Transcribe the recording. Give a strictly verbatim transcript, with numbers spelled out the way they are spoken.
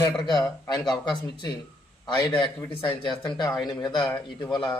లీడర్గా ఆయనకు అవకాశం ఇచ్చి ఆయన యాక్టివిటీస్ ఆయన చేస్తుంటే ఆయన మీద ఇటీవల.